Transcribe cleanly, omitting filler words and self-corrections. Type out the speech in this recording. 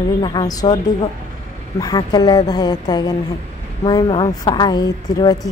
Dhinacaan soo dhigo, maxaa ka leedahay aa taaganahay? Mayma anfacayay tiri. Waa.